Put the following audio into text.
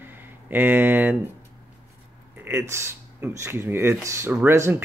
And it's, excuse me, it's resin.